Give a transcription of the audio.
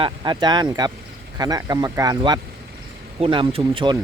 อาจารย์กับคณะกรรมการวัด ผู้นำชุมชน